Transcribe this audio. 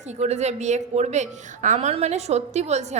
কী করে যে বিয়ে করবে, আমার মানে সত্যি বলছি।